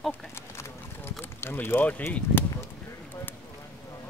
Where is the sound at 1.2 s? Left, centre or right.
Left.